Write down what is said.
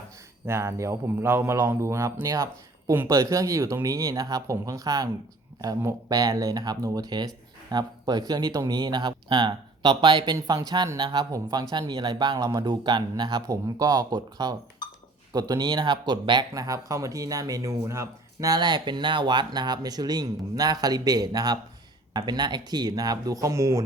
เดี๋ยวเรามาลองดูนะครับนี่ครับปุ่มเปิดเครื่องจะอยู่ตรงนี้นะครับ ผมข้างๆแบรนด์เลยนะครับ Novotest นะครับเปิดเครื่องที่ตรงนี้นะครับต่อไปเป็นฟังก์ชันนะครับ ผมฟังก์ชันมีอะไรบ้างเรามาดูกันนะครับ ผมก็กดเข้า กดตัวนี้นะครับ กด back นะครับ เข้ามาที่หน้าเมนูนะครับ หน้าแรกเป็นหน้าวัดนะครับ measuring หน้า calibrate นะครับเป็นหน้า active นะครับ ดูข้อมูล